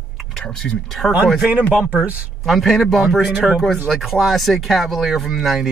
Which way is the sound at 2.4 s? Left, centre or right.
Centre.